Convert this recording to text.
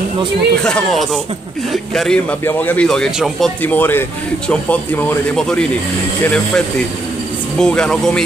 La moto. Karim, abbiamo capito che c'è un po' timore, c'è un po' timore dei motorini che in effetti sbucano come